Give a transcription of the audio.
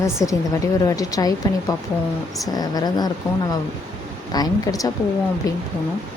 சரி, இந்த வாட்டி ஒரு வாட்டி ட்ரை பண்ணி பார்ப்போம், விரதம் இருக்கும், நம்ம டைம் கிடச்சா போவோம் அப்படின்னு போனோம்.